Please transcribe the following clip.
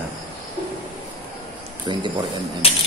24 mm.